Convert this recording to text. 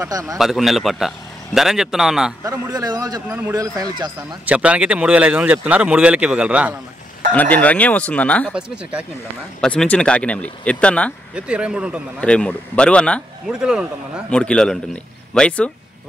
11 నెలల పట్ట. ధర ఏం చెప్తున్నావు అన్న? ధర 3500 చెప్తున్నాను, 3000 ఫైనల్ చేస్తాను. చెప్పడానికైతే 3500 చెప్తున్నారు, 3000కి ఇవ్వగలరా అన్న? దీని రంగు ఏం వస్తుందన్న? పచ్చిమించిన కాకినేమిలి. పచ్చిమించిన కాకినేమిలి. ఎత్తన్నా? ఎత్తు 23 ఉంటుందన్న. 23. బరువు అన్న? 3 కిలోలు ఉంటుందన్న. 3 కిలోలు ఉంటుంది. వయసు?